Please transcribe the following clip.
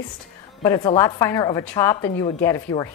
But it's a lot finer of a chop than you would get if you were